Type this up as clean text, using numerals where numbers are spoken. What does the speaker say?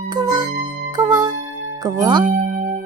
Ква, ква, ква.